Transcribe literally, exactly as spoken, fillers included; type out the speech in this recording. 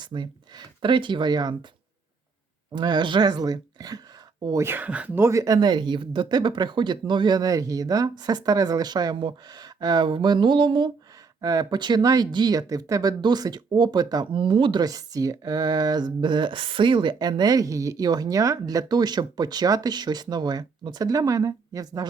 Сни. Третій варіант. Е, Жезли. Ой, нові енергії. До тебе приходять нові енергії. Да? Все старе залишаємо е, в минулому. Е, Починай діяти. В тебе досить опыта, мудрості, е, з- б- сили, енергії і огня для того, щоб почати щось нове. Ну, це для мене. Я завжди.